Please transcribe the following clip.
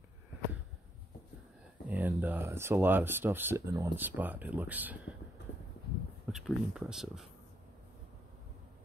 And it's a lot of stuff sitting in one spot. It looks pretty impressive.